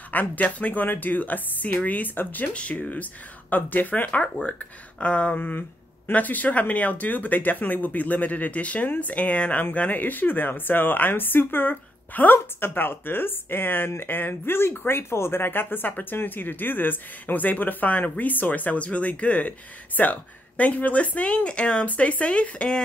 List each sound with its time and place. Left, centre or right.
0.1 s speech: left